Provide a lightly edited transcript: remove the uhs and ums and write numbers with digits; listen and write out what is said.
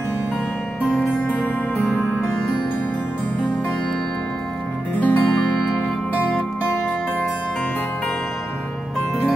(no speech)